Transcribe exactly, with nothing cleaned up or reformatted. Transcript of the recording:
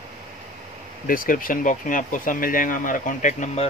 Description box में आपको सब मिल जाएगा, हमारा कॉन्टैक्ट नंबर।